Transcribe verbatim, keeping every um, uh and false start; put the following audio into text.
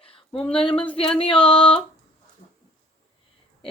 Mumlarımız yanıyor.